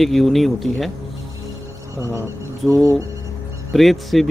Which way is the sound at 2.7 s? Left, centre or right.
Right.